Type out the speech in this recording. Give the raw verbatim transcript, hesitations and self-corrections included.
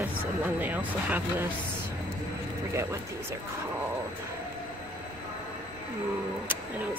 And then they also have this, I forget what these are called. Mm, I don't